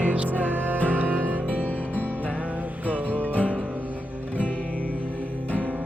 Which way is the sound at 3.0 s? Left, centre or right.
Right.